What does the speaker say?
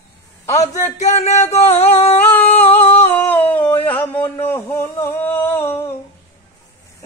আজ কেন গো এমন হলো?